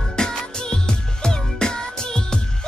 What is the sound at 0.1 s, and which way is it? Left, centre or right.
Music, centre.